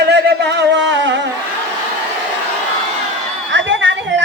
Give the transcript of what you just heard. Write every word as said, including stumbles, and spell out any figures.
ಮಾವ. ಅದೇ ನಾನು.